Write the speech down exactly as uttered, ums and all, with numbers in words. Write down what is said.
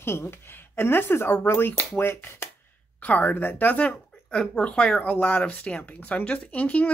Pink. And this is a really quick card that doesn't require a lot of stamping. So I'm just inking the